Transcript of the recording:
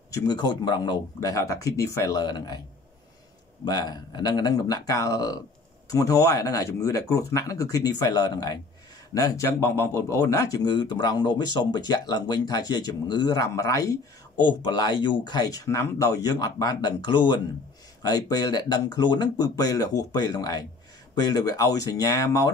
ជំងឺខូចតម្រងនោមដែលហៅថា kidney failure ហ្នឹងឯង។ បាទ អាហ្នឹងដំណាក់កាលធ្ងន់ធ្ងរហើយ អាហ្នឹងជំងឺដែលគ្រោះថ្នាក់ហ្នឹងគឺ kidney failure ហ្នឹងឯងណា។ អញ្ចឹងបងប្អូនណា ជំងឺតម្រងនោមនេះសូមបញ្ជាក់ឡើងវិញថាជាជំងឺរ៉ាំរ៉ៃអូសបន្លាយយូរខែឆ្នាំដោយយើងអត់បានដឹងខ្លួន ហើយពេលដែលដឹងខ្លួនហ្នឹងគឺពេលដែលហួសពេលហ្នឹងឯង ពេលដែលវាឲ្យសញ្ញាមក។